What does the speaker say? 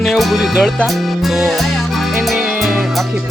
ને એવું બધું દળતા, તો એની આખી.